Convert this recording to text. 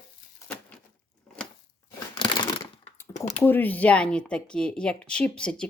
Кукурудзяні такі, як чіпси, тільки.